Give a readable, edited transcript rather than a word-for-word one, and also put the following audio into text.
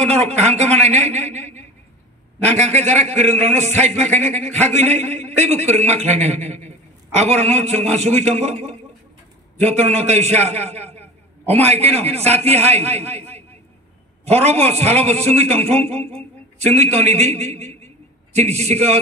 Norok kaham khe ma nainai. Nangkha khe jara kwrwng rokno side ma khainai, khagwi nai, teibo kwrwng ma khlainai. Aborokno chwng uansugwi tongo. Jotono taisa omo hai kheno chati hai horobo salobo chwngwi tongthung, chwngwi tonidi. Chini.